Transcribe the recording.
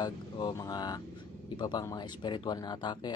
O mga iba pang mga espiritual na atake.